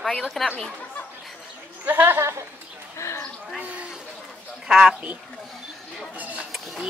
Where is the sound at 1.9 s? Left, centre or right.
Right.